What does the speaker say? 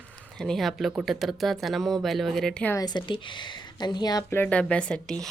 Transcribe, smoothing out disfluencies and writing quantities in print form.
आणि हे आपलं कुठं तर जाताना मोबाईल वगैरे ठेवायसाठी आणि हे आपलं डब्यासाठी.